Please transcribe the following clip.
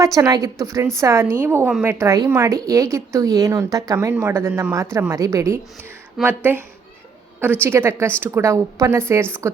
ಚೆನ್ನಾಗಿತ್ತು ಫ್ರೆಂಡ್ಸ್. ನೀವು ಒಮ್ಮೆ ಟ್ರೈ ಮಾಡಿ ಹೇಗಿತ್ತು ಏನು ಅಂತ ಕಮೆಂಟ್ ಮಾಡೋದನ್ನು ಮಾತ್ರ ಮರಿಬೇಡಿ. ಮತ್ತು ರುಚಿಗೆ ತಕ್ಕಷ್ಟು ಕೂಡ ಉಪ್ಪನ್ನು ಸೇರಿಸ್ಕೊ.